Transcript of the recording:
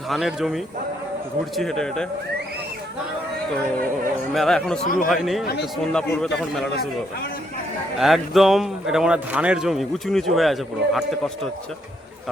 ধানের জমি, ঘুরছি হেঁটে হেঁটে। তো মেলা এখনো শুরু হয়নি, একটু সন্ধ্যা পড়বে তখন মেলাটা শুরু হবে। একদম এটা মনে হয় ধানের জমি, উঁচু নিচু হয়ে আছে পুরো, হাঁটতে কষ্ট হচ্ছে।